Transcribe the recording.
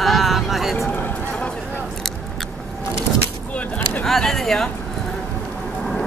My head. Good. Ah, there they are.